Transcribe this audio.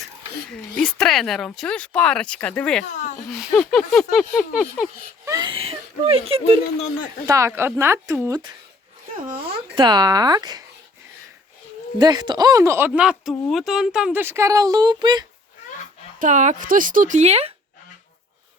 І з тренером. Чуєш, парочка, диви. Ой, які Так, одна тут. Так. Так. Де хто? О, ну одна тут, он там, де шкаралупи. Так, хтось тут є?